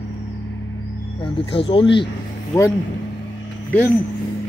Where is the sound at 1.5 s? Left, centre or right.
Left.